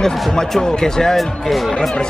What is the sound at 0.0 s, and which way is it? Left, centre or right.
Speech, centre.